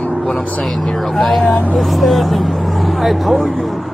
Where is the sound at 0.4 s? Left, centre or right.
Left.